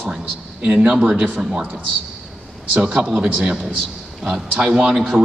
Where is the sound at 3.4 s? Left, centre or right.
Centre.